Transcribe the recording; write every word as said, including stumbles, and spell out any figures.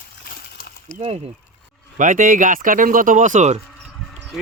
বুঝতে পেরেছি? ভাই, তো এই গাছ কাটেন কত বছর?